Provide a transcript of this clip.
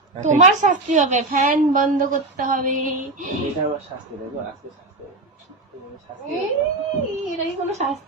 তোমার শাস্তি হবে, ফ্যান বন্ধ করতে হবে। এটা আমার শাস্তি, দেখো আজকে শাস্তি হবে। শাস্তি হবে। এটা কি কোনো শাস্তি?